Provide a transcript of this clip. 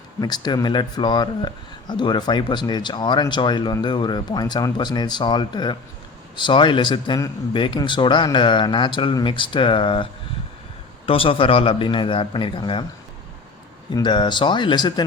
Mixed millet flour அது ஒரு 5%, orange oil வந்து ஒரு 0.7% salt, soy lecithin, baking soda and natural mixed tocopherol அப்படின்னு இதை ஆட் பண்ணியிருக்காங்க. இந்த சாய் லெசித்தின்.